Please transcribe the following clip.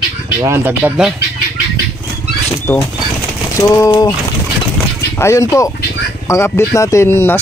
Ayan, dagdag na. Ito. So, ayun po. Ang update natin, nasa